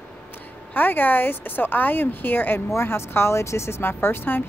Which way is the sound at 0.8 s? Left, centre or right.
Left.